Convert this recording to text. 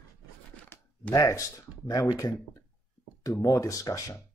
Next, then we can do more discussion.